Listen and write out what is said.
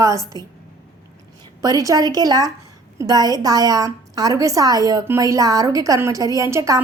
असते. परिचारिकेला दाया, आरोग्य सहाय्यक, महिला आरोग्य कर्मचारी यांच्या काम.